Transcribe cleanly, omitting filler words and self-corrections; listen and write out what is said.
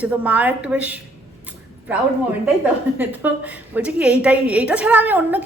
তো মা একটু বেশ প্রাউড মোমেন্ট, তাই তো? তো বলছে কি এইটা ছাড়া আমি অন্য।